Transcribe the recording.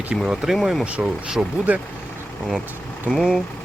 Які ми отримуємо, що буде. От. Тому.